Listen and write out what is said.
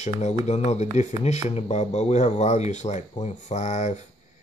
That we don't know the definition about, but we have values like 0.5,